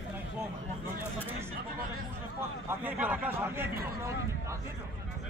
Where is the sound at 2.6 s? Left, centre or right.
Centre.